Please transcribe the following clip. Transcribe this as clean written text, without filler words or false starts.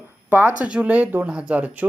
5 जुलै 2024.